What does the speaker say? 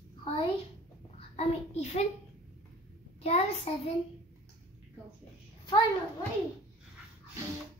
Hi, I'm Ethan. Do you have a 7? Go fish. Finally!